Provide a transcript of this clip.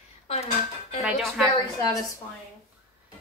I know. But I don't have very satisfying.